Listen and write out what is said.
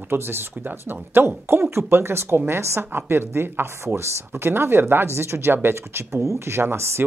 Com todos esses cuidados, não. Então, como que o pâncreas começa a perder a força? Porque, na verdade, existe o diabético tipo 1, que já nasceu